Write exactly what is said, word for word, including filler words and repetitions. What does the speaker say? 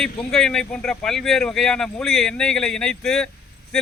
புங்க எண்ணெய் போன்ற பல்வேறு வகையான மூலிகை எண்ணெய்களை இணைத்து.